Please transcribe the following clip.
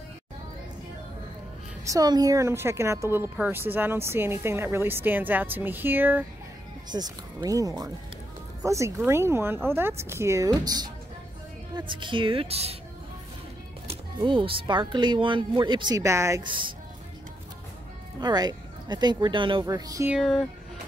So I'm here and I'm checking out the little purses. I don't see anything that really stands out to me here. What's this green one? Fuzzy green one. Oh, that's cute. That's cute. Ooh, sparkly one. More Ipsy bags. All right, I think we're done over here.